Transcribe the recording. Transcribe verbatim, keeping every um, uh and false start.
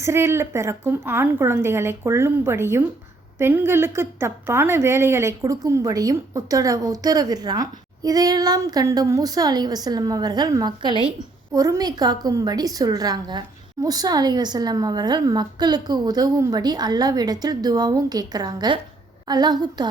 இஸ்ரேலில் பிறக்கும் ஆண் குழந்தைகளை கொல்லும்படியும் பெண்களுக்கு தப்பான வேலைகளை கொடுக்கும்படியும் உத்தரவு உத்தரவிடுறான். இதையெல்லாம் கண்ட மூசா அலைஹி வஸல்லம் அவர்கள் மக்களை பொறுமை காக்கும்படி சொல்கிறாங்க. மூசா அலைஹி வஸல்லம் அவர்கள் மக்களுக்கு உதவும்படி அல்லாஹ்விடத்தில் துவாவும் கேட்குறாங்க. அல்லாஹு.